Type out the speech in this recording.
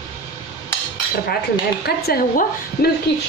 4 المعالق حتى هو من الكيتشوب.